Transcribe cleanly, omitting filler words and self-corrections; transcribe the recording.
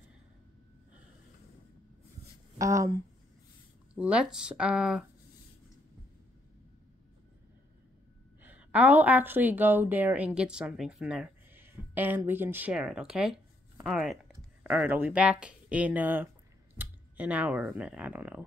I'll actually go there and get something from there, and we can share it, okay? Alright, I'll be back in an hour, I don't know.